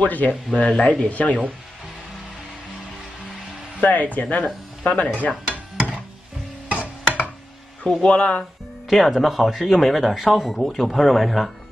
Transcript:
锅之前，我们来一点香油，再简单的翻拌两下，出锅啦。这样咱们好吃又美味的烧腐竹就烹饪完成了。